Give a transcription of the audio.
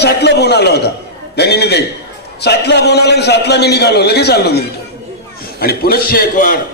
7ला phone आला होता त्यांनी ताई, 7ला फोन आला आणि 7ला मी निघालो, लगेच आलो मी इथं. आणि पुनश्च एक वार.